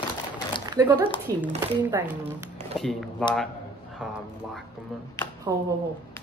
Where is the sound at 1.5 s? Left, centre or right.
Centre.